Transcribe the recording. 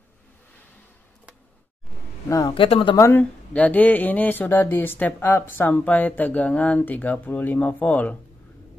Nah, oke teman-teman, jadi ini sudah di step up sampai tegangan 35 volt.